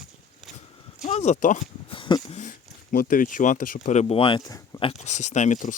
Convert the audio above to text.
А зато будете відчувати, що перебуваєте в екосистемі.